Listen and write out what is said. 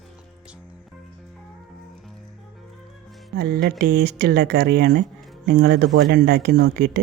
നല്ല ടേസ്റ്റുള്ള കറിയാണ്. നിങ്ങളിതുപോലെ ഉണ്ടാക്കി നോക്കിയിട്ട്.